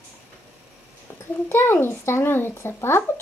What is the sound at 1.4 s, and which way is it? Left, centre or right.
Speech, left.